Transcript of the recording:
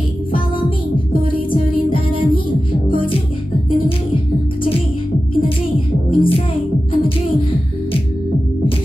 Follow me, 우리 둘이 나란히 보이지? 내 눈이 갑자기 빛나지? When you say I'm a dream.